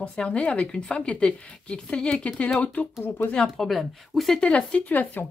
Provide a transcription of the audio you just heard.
Concerné avec une femme qui essayait, qui était là autour pour vous poser un problème. Ou c'était la situation.